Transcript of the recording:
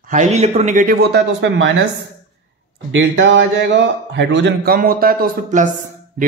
Highly electronegative होता है तो उस पर माइनस डेल्टा आ जाएगा, हाइड्रोजन कम होता है तो उस पर प्लस।